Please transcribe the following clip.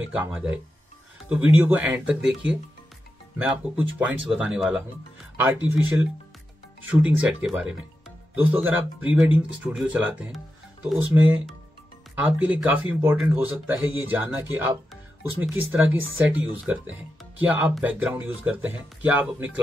काम आ जाए। तो वीडियो को एंड तक देखिए, मैं आपको कुछ पॉइंट्स बताने वाला हूं artificial shooting set के बारे में। दोस्तों, अगर आप pre wedding studio चलाते हैं तो उसमें आपके लिए काफी इंपॉर्टेंट हो सकता है ये जानना कि आप उसमें किस तरह के सेट यूज करते हैं। क्या आप बैकग्राउंड यूज करते हैं, क्या आप अपने